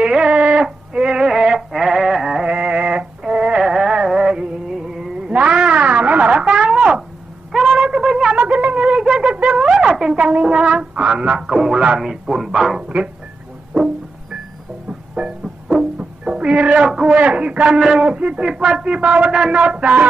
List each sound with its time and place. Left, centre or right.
0.0 s a sound: centre
2.4 s music: right
5.3 s a sound: right
8.4 s wind instrument: right
9.0 s a sound: centre
10.1 s music: right
12.0 s speech: centre
12.8 s dog: right
14.9 s music: centre
17.9 s speech: right